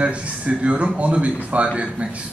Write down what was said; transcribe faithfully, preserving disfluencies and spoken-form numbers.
Hissediyorum. Onu bir ifade etmek istiyorum.